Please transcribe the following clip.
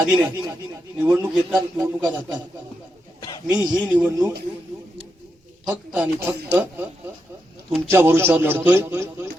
आधी नाही. निवडणूक येतात, निवडणुका जातात. मी ही निवडणूक फक्त आणि फक्त तुमच्या भरोश्यावर लढतोय.